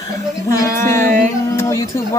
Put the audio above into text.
YouTube.